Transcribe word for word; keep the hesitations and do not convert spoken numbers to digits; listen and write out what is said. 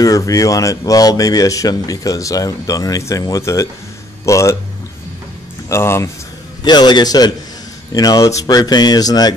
A review on it. Well, maybe I shouldn't because I haven't done anything with it. But, um, yeah, like I said, you know, spray paint isn't that